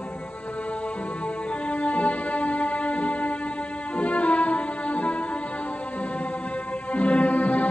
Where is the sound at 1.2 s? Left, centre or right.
Left.